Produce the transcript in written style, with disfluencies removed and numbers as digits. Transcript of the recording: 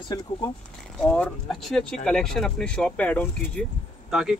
Silk को और अच्छी अच्छी कलेक्शन अपनी शॉप पे ऐड ऑन कीजिए ताकि।